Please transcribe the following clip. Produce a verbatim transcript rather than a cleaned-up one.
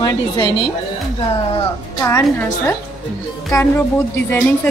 ନୂଆ designing କାନ୍ର sir, କାନ୍ର ବହୁତ designing sir.